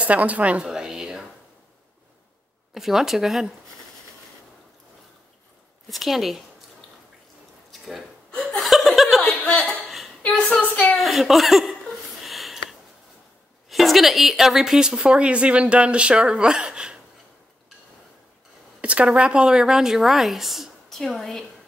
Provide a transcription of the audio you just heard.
That one's fine. So I eat them? If you want to, go ahead. It's candy. It's good. He likes it. He was so scared. He's going to eat every piece before he's even done to show everybody. It's got to wrap all the way around your rice. Too late.